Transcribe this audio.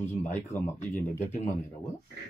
무슨 마이크가 막 이게 몇백만 원이라고요?